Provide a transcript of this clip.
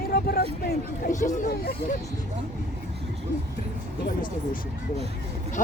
Роби розминку. Давай я з тобою ще. Давай.